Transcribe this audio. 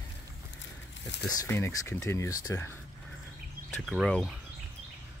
If this phoenix continues to grow.